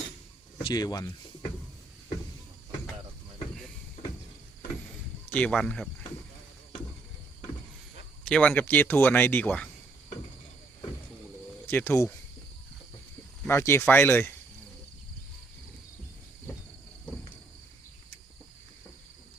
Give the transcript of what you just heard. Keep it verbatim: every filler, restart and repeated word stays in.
เจ วัน เจ วัน ครับ เจ วัน กับ เจ ทู อันไหนดีกว่า เจ ทู มาเอา เจ ไฟ เลย